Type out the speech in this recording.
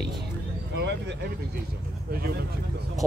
Everything's easy.